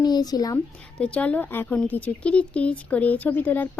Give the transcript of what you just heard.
নিয়েছিলাম। তো চলো এখন কিছু কিরিচ কিরিচ করে ছবি তোলার।